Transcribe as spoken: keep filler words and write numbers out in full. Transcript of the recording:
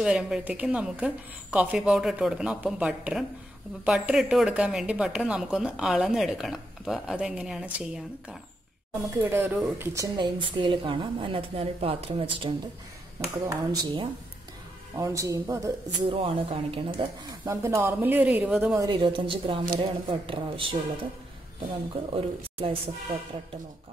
വരുമ്പോഴത്തേക്കും നമുക്ക് coffee powder ഇട്ട് കൊടുക്കണം, ഒപ്പം ബട്ടറും. അപ്പോൾ ബട്ടർ ഇട്ട് കൊടുക്കാൻ വേണ്ടി ബട്ടർ നമുക്കൊന്ന് അളന്നെടുക്കണം. അപ്പോൾ അതെങ്ങനെയാണ് ചെയ്യാമെന്ന് കാണാം. നമുക്കിവിടെ ഒരു kitchen weighing scale കാണാം. അതിനകത്ത് ഞാനൊരു പാത്രം വെച്ചിട്ടുണ്ട്. നമുക്കത് ഓൺ ചെയ്യാം. ഓൺ ചെയ്യുമ്പോൾ അത് സീറോ ആണ് കാണിക്കണത്. നമുക്ക് നോർമലി ഒരു ഇരുപത് മുതൽ ഇരുപത്തഞ്ച് ഗ്രാം വരെയാണ് ബട്ടർ ആവശ്യമുള്ളത്. അപ്പോൾ നമുക്ക് ഒരു slice of butter ഇട്ട് നോക്കാം.